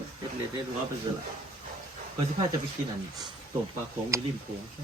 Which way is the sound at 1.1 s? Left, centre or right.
Centre.